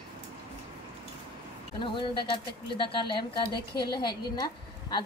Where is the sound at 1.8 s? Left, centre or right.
Centre.